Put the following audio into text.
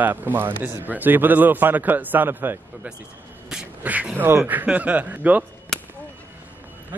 Come on. This is So you can put the little final cut sound effect. We're besties. Oh, go.